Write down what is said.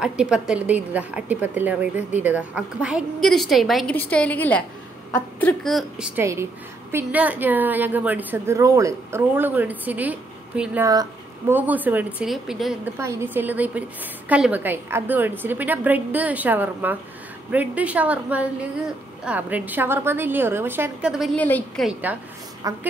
അട്ടിപ്പത്തൽ നെയ്തതാ, അട്ടിപ്പത്തൽ അറിയുന്നത് നിന്നതാ. എനിക്ക് ഭയങ്കര ഇഷ്ടമായി, ഭയങ്കര ഇഷ്ടമായില്ലെങ്കിലേ അത്രക്ക് ഇഷ്ടമായി. പിന്നെ ഞങ്ങൾ മേടിച്ചത് റോള് മേടിച്ചിന്, പിന്നെ മോമോസ് മേടിച്ചിന്, പിന്നെ എന്തിപ്പോൾ അതിന് ചെല്ലുന്ന ഇപ്പം കല്ലുമ്മക്കായ് അത് മേടിച്ചിന്, പിന്നെ ബ്രെഡ് ഷവർമ്മ. ബ്രെഡ് ഷവർമ്മയിൽ ബ്രെഡ് ഷവർമ്മ എന്നില്ലേ, പക്ഷെ എനിക്കത് വലിയ ലൈക്കായിട്ടാ. എനിക്ക്.